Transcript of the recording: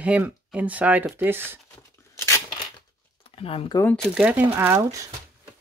Him inside of this, and I'm going to get him out.